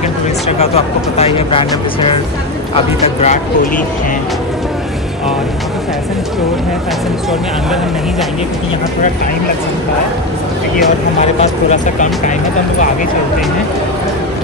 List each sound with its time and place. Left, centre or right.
0.6 s speech: centre
11.7 s speech: left